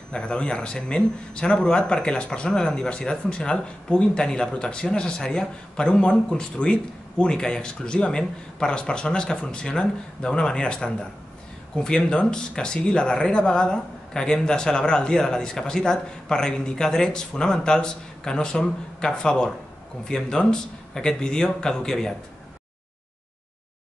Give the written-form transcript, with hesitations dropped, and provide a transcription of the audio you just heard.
De Catalunya recentment s'han aprovat perquè les persones amb diversitat funcional puguin tenir la protecció necessària per un món construït única i exclusivament per les persones que funcionen d'una manera estàndard. Confiem, doncs, que sigui la darrera vegada que haguem de celebrar el Dia de la Discapacitat per reivindicar drets fonamentals que no són cap favor. Confiem, doncs, que aquest vídeo caduqui aviat.